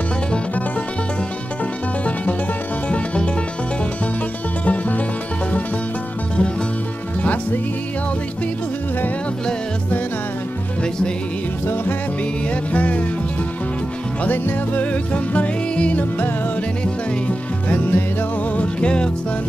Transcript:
I see all these people who have less than I. They seem so happy at times. Oh, they never complain about anything, and they don't care if the